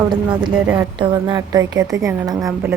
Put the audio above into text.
അവിടെ നിന്ന് അതിലൊരു ആട്ടോ വന്ന് ആട്ടോയ്ക്കകത്ത് ഞങ്ങളങ്ങ്.